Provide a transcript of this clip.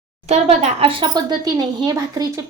तर बघा, अशा पद्धतीने हे भाकरीचे.